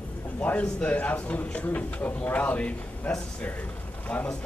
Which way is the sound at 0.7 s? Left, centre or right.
Left.